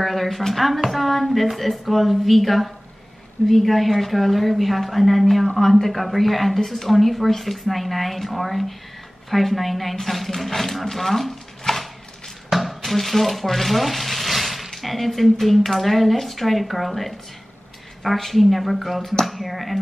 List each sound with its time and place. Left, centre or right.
0.0 s a woman's voice: centre
11.7 s a sound: centre
12.4 s frying: centre
15.3 s a woman's voice: centre